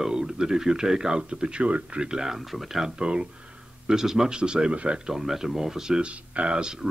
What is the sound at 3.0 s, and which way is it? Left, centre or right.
A man's voice, centre.